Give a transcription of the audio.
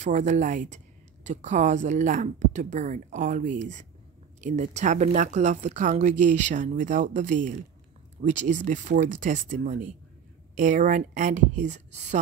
For the light, to cause a lamp to burn always. In the tabernacle of the congregation without the veil, which is before the testimony, Aaron and his